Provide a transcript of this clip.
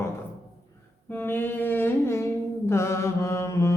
ని ద.